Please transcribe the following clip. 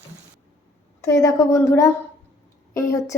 তো এই দেখো বন্ধুরা, এই হচ্ছে।